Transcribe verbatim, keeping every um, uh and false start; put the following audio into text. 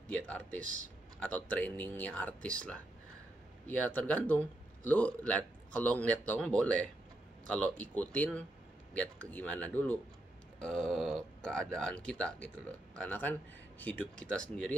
Diet artis atau trainingnya artis lah. Ya tergantung lu lihat, kalau ngeliat doang boleh, kalau ikutin lihat ke gimana dulu eh, keadaan kita gitu loh. Karena kan hidup kita sendiri.